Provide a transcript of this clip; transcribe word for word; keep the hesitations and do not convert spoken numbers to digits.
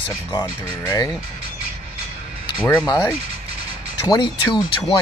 Have gone through, right? Where am I? twenty-two twenty.